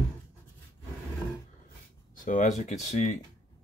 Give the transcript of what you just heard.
So as you can see,